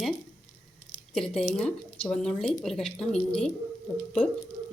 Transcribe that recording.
ഇച്ചിരി തേങ്ങ, ചുവന്നുള്ളി, ഒരു കഷ്ണം ഇഞ്ചി, ഉപ്പ്.